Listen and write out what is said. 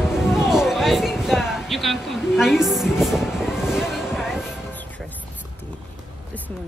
No, I think that you can come. Can you sit? Stressed today. This morning.